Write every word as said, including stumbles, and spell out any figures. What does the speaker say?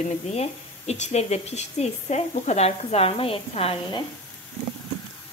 Mi diye. İçleri de piştiyse bu kadar kızarma yeterli.